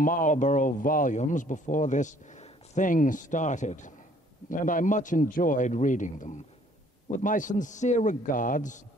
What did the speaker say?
Marlborough volumes before this thing started, and I much enjoyed reading them. With my sincere regards,